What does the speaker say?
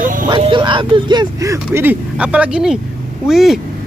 Mantul abis guys. Widih, apalagi nih? Wih.